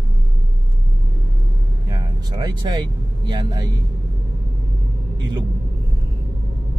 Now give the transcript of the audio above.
Yan, sa right side, yan ay ilog.